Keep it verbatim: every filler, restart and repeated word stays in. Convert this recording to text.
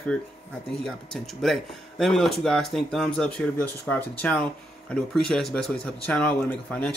I think he got potential. But hey, let me know what you guys think. Thumbs up, share the video, subscribe to the channel. I do appreciate it. It's the best way to help the channel. I want to make a financial